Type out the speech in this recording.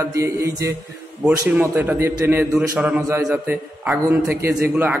দিয়ে এই যে বড়শির মতো এটা দিয়ে টেনে দূরে সরানো যায়, যাতে আগুন থেকে যেগুলো।